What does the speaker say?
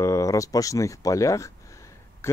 распашных полях.